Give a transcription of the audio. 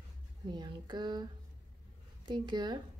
Ini yang ketiga.